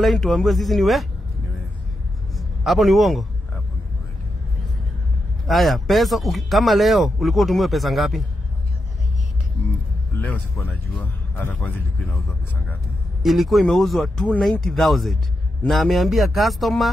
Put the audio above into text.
Online tuambiwe sisi ni we? Ni wewe. Hapo ni uongo? Hapo ni kweli. Haya, pesa kama leo ulikuwa utumiwe pesa ngapi? Leo sikuwa najua hata kwanza ilikuwa inauzwa pesa ngapi. Ilikuwa imeuzwa 290,000 na ameambia customer.